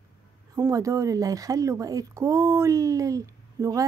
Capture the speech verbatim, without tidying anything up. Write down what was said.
هما دول اللي هيخلوا بقية كل اللغات.